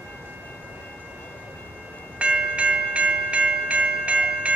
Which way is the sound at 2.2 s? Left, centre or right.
Right.